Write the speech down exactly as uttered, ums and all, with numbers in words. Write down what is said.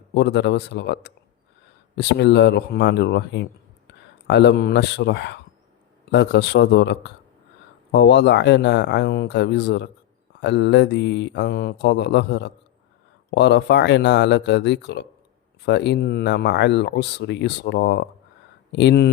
ஒரு தடவை ஸலவாத். பிஸ்மில்லா ரஹ்மான் ரஹீம். அலம் நஷ்ரஹ் லக சதுரக் வவதஅனா அன்க விஸ்ரக் அல்லதி அன்கத லஹ்ரக் வரஃபஅனா லக திக்ரக் ஃபஇன்ன மஅல் உஸ்ரி யுஸ்ரா. இன்.